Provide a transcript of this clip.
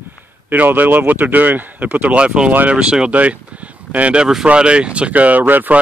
You know, they love what they're doing. They put their life on the line every single day. And every Friday, it's like a Red Friday.